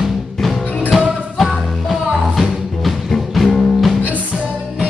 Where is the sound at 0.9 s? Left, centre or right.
Centre.